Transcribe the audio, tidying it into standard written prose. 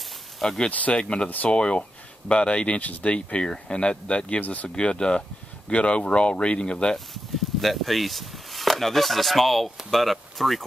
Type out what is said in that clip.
A good segment of the soil about 8 inches deep here, and that gives us a good overall reading of that piece. Now this is a small, about a 3/4.